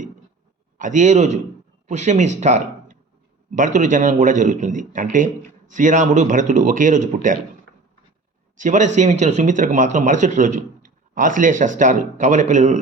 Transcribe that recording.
అదే రోజు పుష్యమి స్టార్ భరతుడి జననం కూడా జరుగుతుంది. అంటే శ్రీరాముడు భరతుడు ఒకే రోజు పుట్టారు. చివర సేవించిన సుమిత్రకు మాత్రం మరుసటి రోజు ఆశ్లేష స్టార్ కవల పిల్లలు.